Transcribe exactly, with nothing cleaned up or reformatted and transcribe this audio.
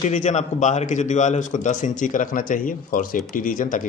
Reason आपको बाहर की जो दीवार है उसको दस इंची का रखना चाहिए for safety reason, ताकि।